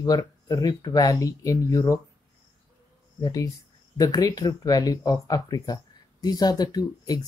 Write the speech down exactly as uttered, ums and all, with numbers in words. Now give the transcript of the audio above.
Rift Valley in Europe, that is the Great Rift Valley of Africa. These are the two examples.